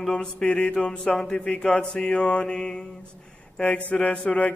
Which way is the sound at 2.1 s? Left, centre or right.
Left.